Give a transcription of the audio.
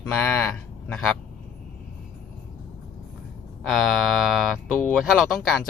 มานะครับ ตัวถ้าเราต้องการจะ